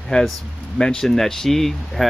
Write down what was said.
Has mentioned that she